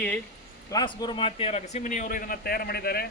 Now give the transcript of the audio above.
Class ಗುರುಮಾತೆಯರ ಅಗಸಿಮನಿಯವರು ಇದನ್ನು ತಯಾರು ಮಾಡಿದ್ದಾರೆ.